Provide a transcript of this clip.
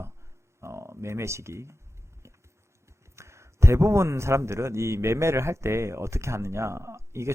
매매 시기. 대부분 사람들은 이 매매를 할 때 어떻게 하느냐, 이게.